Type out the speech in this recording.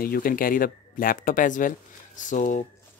You can carry the laptop as well. So.